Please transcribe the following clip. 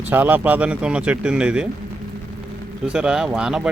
చాలా ప్రాధాన్యత ఉన్న చెట్టు అండి ఇది. చూసారా, వాన.